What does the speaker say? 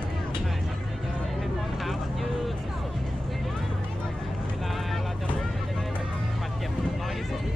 ใช่ครับเยอะๆให้ข้อเท้ามันยืดสุดๆเวลาเราจะล้มมันจะได้แบบบาดเจ็บน้อยที่สุด